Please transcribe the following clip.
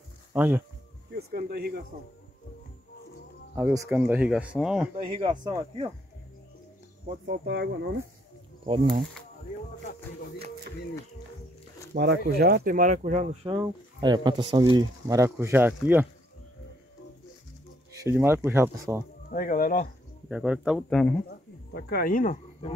Olha. Aqui os canos da irrigação. Ali os canos da irrigação. Da irrigação aqui, ó. Pode faltar água não, né? Pode não. Ali é outra cacimba ali. Maracujá, tem maracujá no chão. Aí a plantação de maracujá aqui, ó. Cheio de maracujá, pessoal. Aí, galera, ó. E agora que tá botando, hein? Tá caindo, ó. Tem